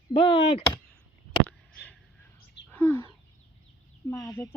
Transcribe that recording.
बघ. माझं.